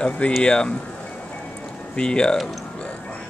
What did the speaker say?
Of the